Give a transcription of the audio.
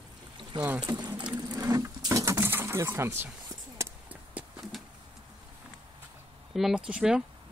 So. Jetzt kannst du. Immer noch zu schwer?